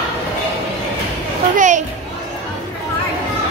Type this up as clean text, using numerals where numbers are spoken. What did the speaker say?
Okay.